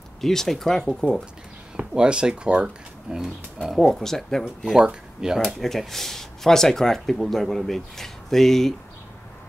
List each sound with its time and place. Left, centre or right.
0.2 s speech: centre
1.8 s speech: centre
3.7 s speech: centre
4.6 s speech: centre
5.6 s speech: centre